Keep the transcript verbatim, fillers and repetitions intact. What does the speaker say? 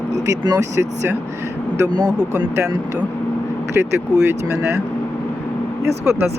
Відносяться до мого контенту, критикують мене. Я згодна з